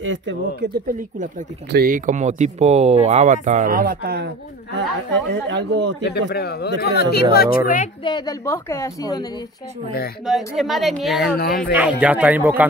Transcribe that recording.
Este bosque es de película prácticamente. Sí, como tipo Avatar. Avatar. Algo tipo depredador. Como tipo Shrek del bosque, así donde dice Shrek. No, es más de miedo. Ya está invocando.